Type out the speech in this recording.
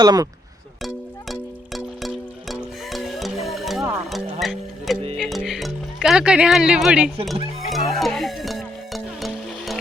चला मग. काकाने आणली बुडी.